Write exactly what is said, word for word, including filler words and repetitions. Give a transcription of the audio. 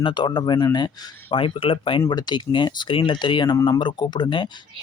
தோட்டம் வேணும்னு வாய்ப்புகளை பயன்படுத்திக்கங்க. ஸ்க்ரீனில் தெரிய நம்ம நம்பருக்கு கூப்பிடுங்க.